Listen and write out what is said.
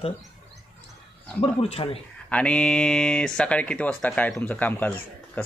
भरपूर छान आहे. आणि सकाळी किती वाजता काय तुमचं कामकाज कसं?